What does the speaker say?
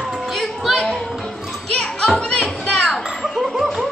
You like, get over there now!